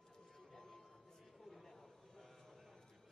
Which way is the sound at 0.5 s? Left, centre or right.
Centre.